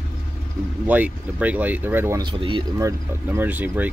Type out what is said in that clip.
Light, the brake light, the red one is for the emergency brake.